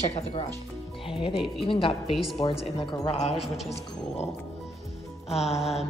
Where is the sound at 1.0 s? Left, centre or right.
Left.